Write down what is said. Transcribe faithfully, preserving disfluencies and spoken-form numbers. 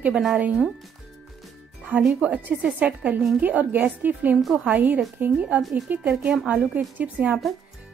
के बना रही हूँ। थाली को अच्छे से सेट कर लेंगे और गैस की फ्लेम को हाई ही रखेंगे। अब एक एक करके हम आलू के चिप्स यहाँ पर।